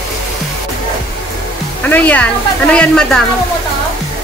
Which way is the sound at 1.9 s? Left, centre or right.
Centre.